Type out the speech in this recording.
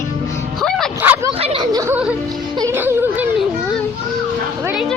Hoy, magtago ka na doon! Magtago ka na doon. Where is